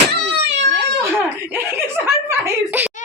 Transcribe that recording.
Surprise.